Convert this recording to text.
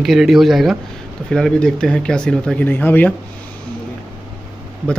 के रेडी हो जाएगा। तो फिलहाल अभी देखते हैं क्या सीन होता है कि नहीं। हाँ भैया बता।